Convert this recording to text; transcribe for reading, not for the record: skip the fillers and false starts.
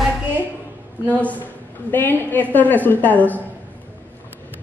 Que nos den estos resultados.